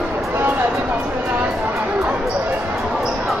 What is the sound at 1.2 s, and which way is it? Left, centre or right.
Chatter, right.